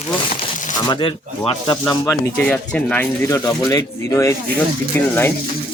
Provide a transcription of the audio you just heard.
আমাদের WhatsApp number নিচে যাচ্ছে 9088080999।